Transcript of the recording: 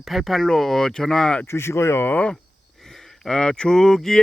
88로 전화 주시고요. 조기에.